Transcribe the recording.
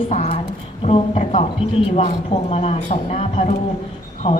สารร่วมประกอบพิธีวางพวงมาลาต่อหน้าพระรูปขอ